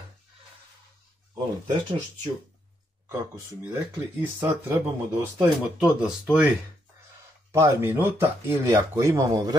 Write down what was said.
Onom tečnošću, kako su mi rekli, i sad trebamo da ostavimo to da stoji par minuta ili ako imamo vremena.